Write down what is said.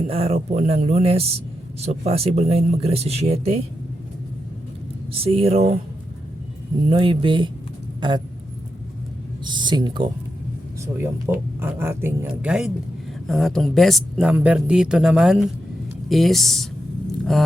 Araw po ng Lunes. So possible ngayon mag 7, 0, 9 at 5. So yan po ang ating guide. Ang atong best number dito naman is